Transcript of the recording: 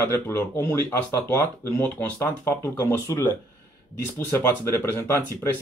Drepturilor Omului a statuat în mod constant faptul că măsurile dispuse față de reprezentanții presei.